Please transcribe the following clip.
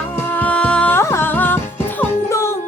청동.